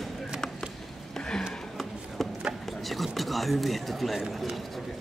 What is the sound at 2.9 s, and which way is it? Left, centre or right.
Speech, centre.